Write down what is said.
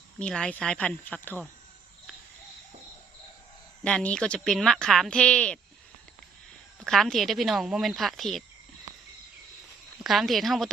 มีหลายสายพันธุ์ฟักทอง ด้านนี้ก็จะเป็นมะขามเทศ มะขามเทศเด้อพี่น้อง บ่แม่นพระเทศ มะขามเทศเฮาบ่